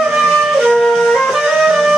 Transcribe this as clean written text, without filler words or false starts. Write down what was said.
(no speech)